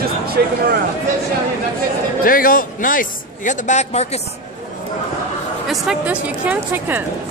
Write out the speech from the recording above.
Shake them around. There you go. Nice. You got the back, Marcus. It's like this. You can't take it.